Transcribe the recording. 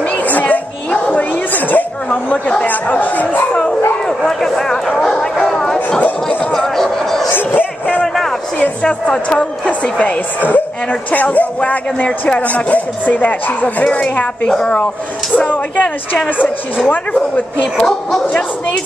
Meet Maggie, please, and take her home. Look at that. Oh, she is so cute. Look at that. Oh my gosh. Oh my gosh. She can't get enough. She is just a total kissy face. And her tail's a wagging there too. I don't know if you can see that. She's a very happy girl. So again, as Jenna said, she's wonderful with people. Just needs